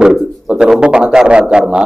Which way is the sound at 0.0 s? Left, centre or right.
Centre.